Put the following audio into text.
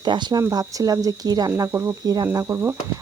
আসলাম, ভাবছিলাম যে কি রান্না করব কি রান্না করব।